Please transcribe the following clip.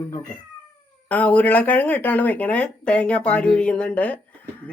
ആ ഉരുളക്കിഴങ്ങ് ഇട്ടാണ് വെക്കണേ. തേങ്ങാപ്പാൽ ഒഴിയുന്നുണ്ട്.